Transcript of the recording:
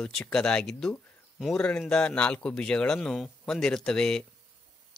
ಚಿಕ್ಕದಾಗಿದ್ದು 3ರಿಂದ 4 ಬೀಜಗಳನ್ನು ಹೊಂದಿರುತ್ತವೆ.